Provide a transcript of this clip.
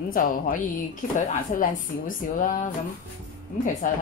咁就可以 keep 到顏色靚少少啦。咁其實。